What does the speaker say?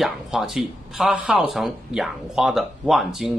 氧化剂，它号称氧化的万金。